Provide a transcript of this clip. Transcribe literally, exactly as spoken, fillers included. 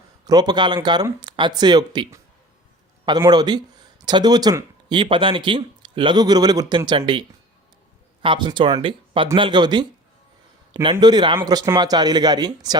రూపకాలంకారం, అతిశయోక్తి. పదమూడవది, చదువుచున్ ఈ పదానికి లఘు గురువులు గుర్తించండి. ఆప్షన్ చూడండి. పద్నాలుగవది, నండూరి రామకృష్ణమాచార్యులు గారి.